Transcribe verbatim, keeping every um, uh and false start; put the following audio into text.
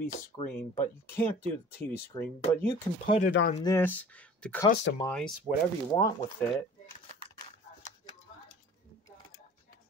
Screen, but you can't do the T V screen, but you can put it on this to customize whatever you want with it.